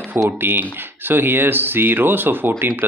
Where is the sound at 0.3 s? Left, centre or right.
Right.